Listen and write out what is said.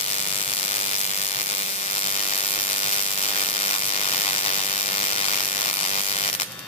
(no speech)